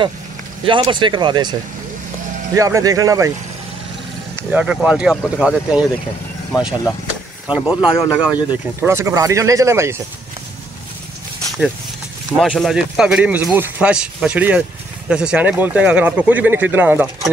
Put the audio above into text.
यहाँ पर स्टे करवा दें इसे। ये आपने देख लेना भाई, ये अडर क्वालिटी आपको दिखा देते हैं। ये देखें माशाल्लाह, खाना बहुत लाजवाब लगा हुआ है। ये देखें, थोड़ा सा घबरा रही, जो ले चलें भाई इसे। ये माशाल्लाह जी तगड़ी मजबूत फ्रेश बछड़ी है। जैसे सियाने बोलते हैं अगर आपको कुछ भी नहीं खरीदना आता।